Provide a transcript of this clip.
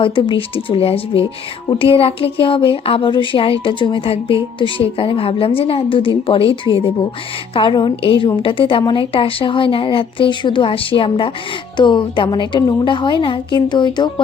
হয়তো বৃষ্টি চলে আসবে, উঠিয়ে রাখলে কী হবে, আবারও সে আরেকটা জমে থাকবে। তো সেই কারণে ভাবলাম যে না, দুদিন পরেই ধুয়ে দেবো, কারণ এই রুমটাতে তেমন একটা আসা হয় না, রাত্রেই শুধু আসি আমরা, তো তেমন একটা নোংরা হয় না। কিন্তু ওই তো।